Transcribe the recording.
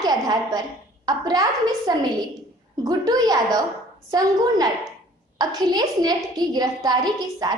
के आधार पर अपराध में सम्मिलित गुड्डू यादव, संगू नट, अखिलेश नट की गिरफ्तारी के साथ।